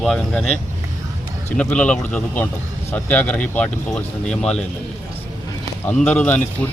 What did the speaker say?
భాగంగానే చిన్నపిల్లలు అప్పుడు చదువుకుంటాం, సత్యాగ్రహి పాటింపవలసిన నియమాలే అని చెప్పేసి అందరూ దాన్ని స్ఫూర్తి.